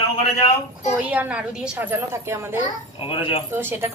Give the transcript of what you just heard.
খই আর নাড়ু দিয়ে সাজানো থাকে আমাদের, তো সেটা।